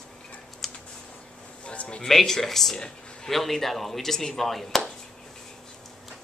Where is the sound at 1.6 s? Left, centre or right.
Left.